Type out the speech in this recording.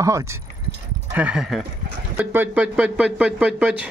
Chodź. Chodź, chodź, chodź, chodź, chodź, chodź, chodź, chodź.